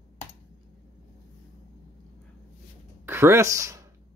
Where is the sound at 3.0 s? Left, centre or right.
Centre.